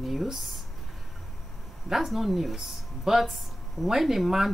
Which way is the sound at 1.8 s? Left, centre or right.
Centre.